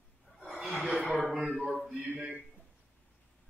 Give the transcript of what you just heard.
E-gift card winners are for the evening.